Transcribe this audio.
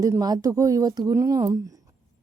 ಮಾತಿಗೂ ಇವತ್ತಿಗೂ.